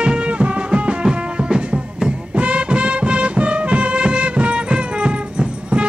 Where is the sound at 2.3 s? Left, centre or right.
Right.